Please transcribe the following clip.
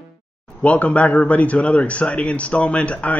Welcome back, everybody, to another exciting installment. I